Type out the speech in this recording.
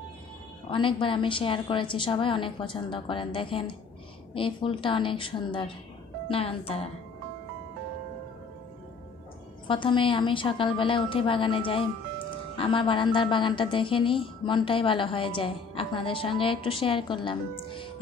অনেকবার আমি শেয়ার করেছি, সবাই অনেক পছন্দ করেন। দেখেন এই ফুলটা অনেক সুন্দর, নয়নতারা। প্রথমে আমি সকালবেলা উঠে বাগানে যাই, আমার বারান্দার বাগানটা দেখে নিই, মনটাই ভালো হয়ে যায়। আপনাদের সঙ্গে একটু শেয়ার করলাম।